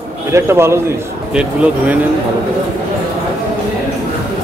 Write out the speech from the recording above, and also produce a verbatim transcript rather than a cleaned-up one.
এটা একটা ভালো জিনিস, প্লেটগুলো ধুয়ে নেন ভালো করে।